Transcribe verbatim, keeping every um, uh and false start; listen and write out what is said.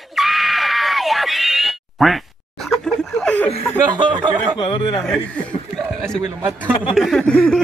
No. Que era jugador de la América. A ese güey lo mato.